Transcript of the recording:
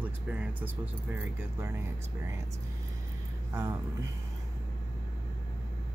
Experience. This was a very good learning experience.